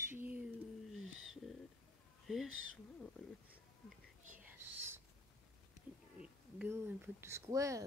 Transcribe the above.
Use this one. Yes. Go and put the square.